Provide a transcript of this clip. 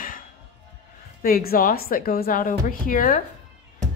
The exhaust that goes out over here.